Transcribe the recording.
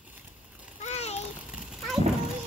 Bye. Bye.